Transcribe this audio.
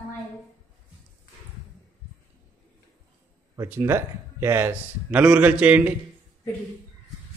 వచ్చిందా? ఎస్. నలుగురు కలిసి చేయండి.